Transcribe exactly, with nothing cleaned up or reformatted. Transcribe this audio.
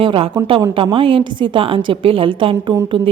మేము రాకుండా ఉంటామా ఏంటి సీత అని చెప్పి లలిత అంటూ ఉంటుంది.